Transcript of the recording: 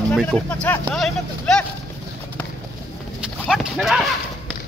Miku.